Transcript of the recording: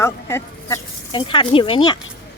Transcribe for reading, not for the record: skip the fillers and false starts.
ยังทันอยู่ไหมเนี่ย